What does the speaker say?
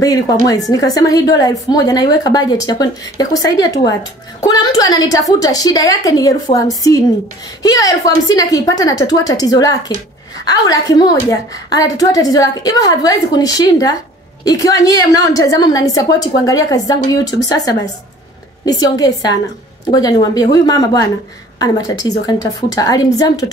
2 kwa mwezi. Nikasema hii dola 1000 naiweka budget ya kusaidia tu watu. Kuna mtu ananitafuta, shida yake ni 50,000. Hiyo 50,000 akiipata natatua tatizo lake, au 100,000 anatatua tatizo lake. Hivyo haviwezi kunishinda ikiwa nyie mnaonitazama mnanisapoti kuangalia kazi zangu YouTube. Sasa basi nisiongee sana, ngoja niwaambie, huyu mama bwana ana matatizo, kanitafuta. Alimzaa mtoto.